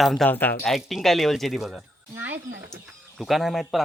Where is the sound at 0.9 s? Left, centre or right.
Centre.